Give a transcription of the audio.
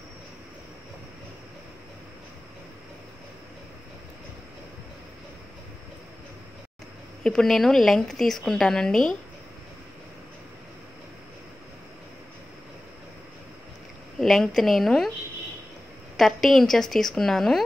ఇప్పుడు నేను లెంగ్త్ తీసుకుంటానండి. లెంగ్త్ నేను 30 ఇంచెస్ తీసుకున్నాను.